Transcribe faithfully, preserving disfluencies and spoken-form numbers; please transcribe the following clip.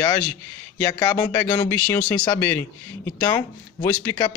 Viagem e acabam pegando o bichinho sem saberem. Então, vou explicar.